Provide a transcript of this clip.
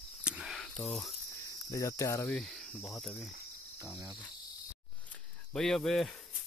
तो ले जाते आ रहा भी बहुत अभी काम यहाँ पे भाई। अब।